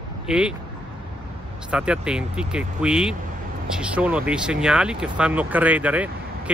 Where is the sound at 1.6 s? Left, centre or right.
Centre.